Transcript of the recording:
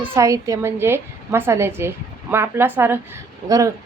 साहित्य म्हणजे मसाल्याचे. मग आपला सारं घर.